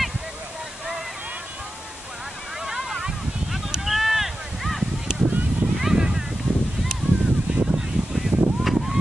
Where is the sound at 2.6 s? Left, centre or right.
Centre.